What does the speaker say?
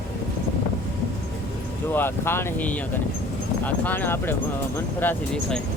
જો આ ખાણ છે અહીંયા કને, આ ખાણ આપણે મનફરાથી દેખાય.